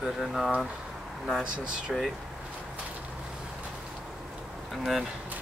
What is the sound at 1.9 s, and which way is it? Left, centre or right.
Speech, centre.